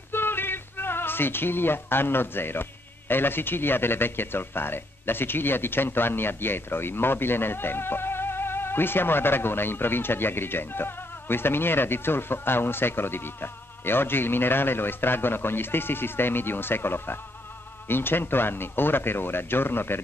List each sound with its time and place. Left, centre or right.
0.1 s speech: left